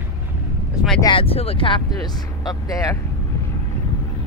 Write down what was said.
There's my dad's helicopters up there.